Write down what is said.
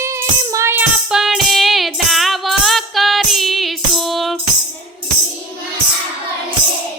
આપણે દાવ કરીશું.